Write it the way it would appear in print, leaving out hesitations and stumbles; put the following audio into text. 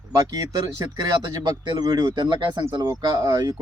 बाकी इतर शेतकरी आता जे बघतील व्हिडिओ, त्यांना काय सांगताल बुवा का?